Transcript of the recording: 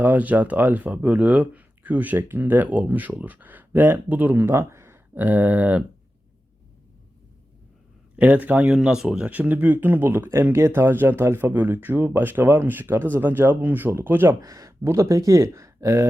Tanjant alfa bölü Q şeklinde olmuş olur. Ve bu durumda elektrik yönü nasıl olacak? Şimdi büyüklüğünü bulduk. MG tanjant alfa bölü Q. Başka var mı şıklarda? Zaten cevabı bulmuş olduk. Hocam burada peki